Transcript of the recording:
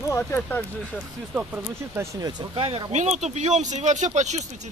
Ну, опять так же сейчас свисток прозвучит, начнете. Руками работаем. Минуту бьемся и вообще почувствуйте.